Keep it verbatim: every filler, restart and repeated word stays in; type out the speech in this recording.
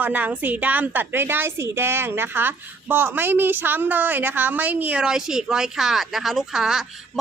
หนังสีดำตัดด้วยด้ายสีแดงนะคะ เบาะไม่มีช้ำเลยนะคะ ไม่มีรอยฉีกรอยขาดนะคะ ลูกค้า